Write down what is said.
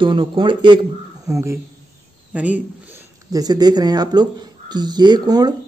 दोनों कोण एक होंगे। यानी जैसे देख रहे हैं आप लोग कि ये कोण।